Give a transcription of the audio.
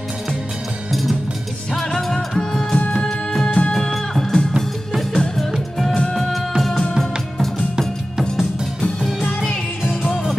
사랑아, 내 사랑아, 나를 두고.